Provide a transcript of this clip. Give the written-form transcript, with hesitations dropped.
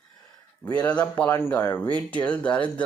விரத பலன்கள். வீட்டில் தரித்திர.